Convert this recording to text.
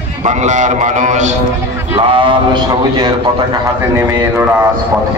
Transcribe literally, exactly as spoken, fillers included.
বাংলার মানুষ লাল সবুজের পতাকা হাতে নেমে এলো রাজপথে।